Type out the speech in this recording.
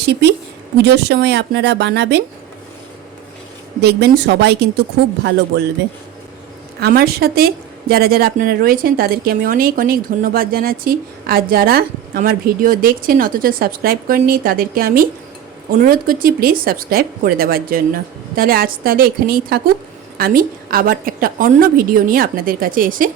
Recipe পুজোর সময় আপনারা বানাবেন, দেখবেন সবাই কিন্তু খুব ভালো বলবে। আমার সাথে যারা যারা আপনারা রয়েছেন তাদেরকে আমি অনেক অনেক ধন্যবাদ জানাচ্ছি। আর যারা আমার ভিডিও দেখছেন অথচ সাবস্ক্রাইব করেননি তাদেরকে আমি অনুরোধ করছি প্লিজ সাবস্ক্রাইব করে দেওয়ার জন্য। তাহলে আজ তাহলে এখানেই থাকুক, আমি আবার একটা অন্য ভিডিও নিয়ে আপনাদের কাছে এসে।